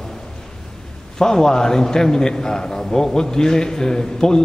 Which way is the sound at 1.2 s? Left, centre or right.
Centre.